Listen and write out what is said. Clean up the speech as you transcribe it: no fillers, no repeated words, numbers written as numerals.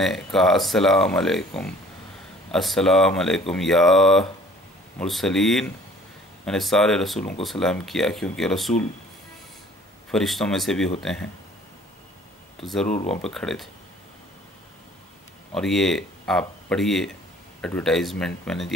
कहा अस्सलाम अलैकुम, अस्सलाम अलैकुम या मुरसलीन। मैंने सारे रसूलों को सलाम किया क्योंकि रसूल फरिश्तों में से भी होते हैं, तो ज़रूर वहाँ पर खड़े थे। और ये आप पढ़िए, एडवर्टाइज़मेंट मैंने दिया।